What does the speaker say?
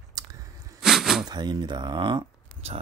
다행입니다. 자.